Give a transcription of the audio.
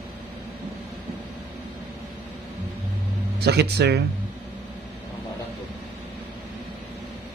Sakit, sir. Tama lang to.